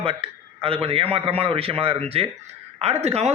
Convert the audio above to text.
But அது கொஞ்சம் ஏமாற்றமான ஒரு விஷயமா தான் இருந்துச்சு. அடுத்து கமல்.